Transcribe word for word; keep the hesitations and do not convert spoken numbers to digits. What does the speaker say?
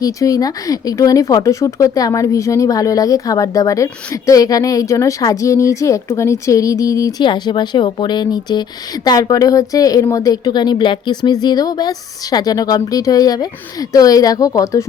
কিছুই না, একটুখানি ফটোশ্যুট করতে আমার ভীষণই ভালো লাগে খাবার দাবারের। তো এখানে এই জন্য সাজিয়ে নিয়েছি, একটুখানি চেরি দিয়ে দিয়েছি আশেপাশে, ওপরে নিচে। তারপরে হচ্ছে এর মধ্যে একটুখানি ব্ল্যাক কিশমিশ দিয়ে দেবো, ব্যাস সাজানো কমপ্লিট হয়ে যাবে। তো এই দেখো কত।